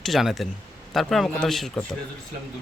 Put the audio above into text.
একটু জানাতেন, তারপরে আমার কথা শেষ করতাম। সিরাজুল ইসলাম।